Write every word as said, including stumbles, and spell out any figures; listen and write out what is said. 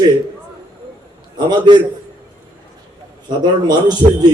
আমাদের সাধারণ মানুষের যে।